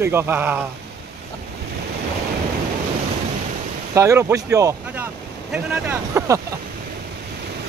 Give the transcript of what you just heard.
이거. 아. 자, 여러분 보십시오. 가자. 퇴근하자.